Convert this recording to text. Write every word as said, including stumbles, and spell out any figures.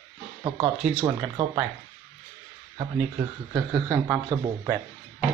ประกอบชิ้นส่วนกันเข้าไป ครับอันนี้คือคือคือเครื่องปั๊มสบู่แบบ